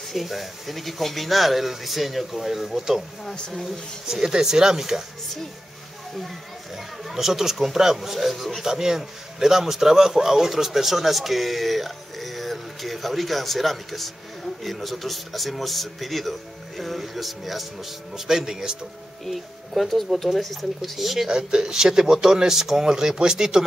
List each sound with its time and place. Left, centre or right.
0.1 s a man's voice: centre
4.1 s a man's voice: centre
7.1 s a man's voice: centre
8.6 s a man's voice: centre
19.2 s a man's voice: centre
21.3 s a man's voice: centre